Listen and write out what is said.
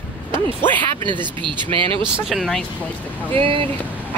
What happened to this beach, man? It was such a nice place to come. Dude,